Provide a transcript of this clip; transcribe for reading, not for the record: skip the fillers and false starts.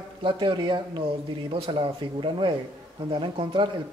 La teoría nos dirigimos a la figura 9, donde van a encontrar el